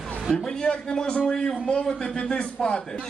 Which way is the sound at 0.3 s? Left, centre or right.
Centre.